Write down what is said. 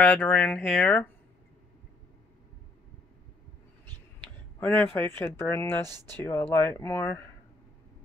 Red rune here. Wonder if I could burn this to a light more.